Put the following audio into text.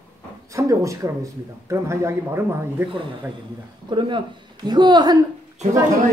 350g 했습니다. 그럼 한 약이 마르면 한 200g 가까이 됩니다. 그러면 이거 한 저거 하나에.